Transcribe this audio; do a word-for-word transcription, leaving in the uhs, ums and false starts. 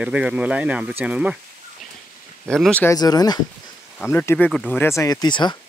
हेर्दै गर्नु होला होइन हाम्रो च्यानलमा। हेर्नुहोस् गाइजहरू होइन, हामीले टिपेको ढुरिया चाहिँ यति छ।